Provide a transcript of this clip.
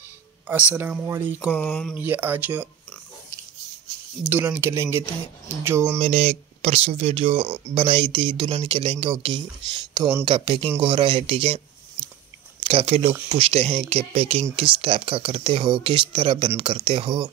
अस्सलामुअलैकुम। ये आज दुल्हन के लहंगे थे जो मैंने परसों वीडियो बनाई थी दुल्हन के लहंगों की, तो उनका पैकिंग हो रहा है, ठीक है। काफ़ी लोग पूछते हैं कि पैकिंग किस टाइप का करते हो, किस तरह बंद करते हो।